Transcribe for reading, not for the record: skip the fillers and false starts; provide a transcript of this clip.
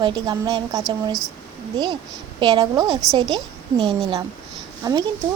কয়েকটি গামলায় আমি কাঁচামরিচ দিয়ে পেয়ারাগুলো এক সাইডে নিয়ে নিলাম। আমি কিন্তু।